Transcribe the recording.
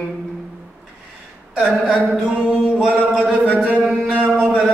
أن أدوا ولقد فتنا.